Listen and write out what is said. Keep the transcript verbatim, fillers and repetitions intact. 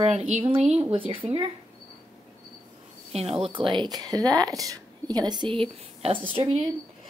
Around evenly with your finger, and it'll look like that. You kind of see how it's distributed.